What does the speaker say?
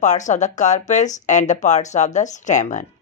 Parts of the carpels and the parts of the stamen.